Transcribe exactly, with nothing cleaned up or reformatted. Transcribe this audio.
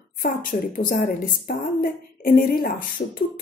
Faccio riposare le spalle e ne rilascio tutto.